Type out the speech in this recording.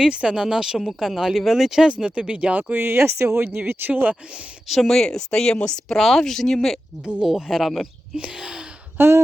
На нашому каналі. Величезно тобі дякую. Я сьогодні відчула, що ми стаємо справжніми блогерами.